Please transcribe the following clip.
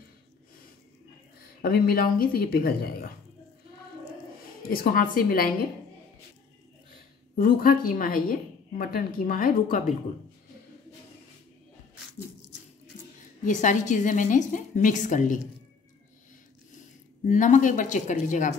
अभी मिलाऊंगी तो ये पिघल जाएगा। इसको हाथ से मिलाएंगे। रूखा कीमा है ये, मटन कीमा है, रूखा बिल्कुल। ये सारी चीज़ें मैंने इसमें मिक्स कर ली। नमक एक बार चेक कर लीजिएगा आप।